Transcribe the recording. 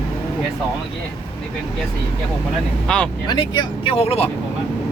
เกียร์2เมื่อกี้นี่เป็นเกียร์4เกียร์6มาแล้วเนี่ย เอ้า อันนี้เกียร์หกแล้วบอก เกียร์6แล้ว